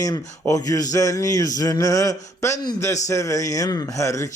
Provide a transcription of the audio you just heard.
O güzel yüzünü ben de seveyim her.